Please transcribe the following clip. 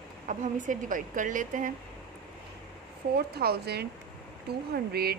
अब हम इसे डिवाइड कर लेते हैं। 4200।